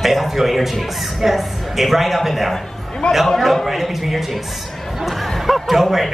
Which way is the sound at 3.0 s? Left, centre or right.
Left.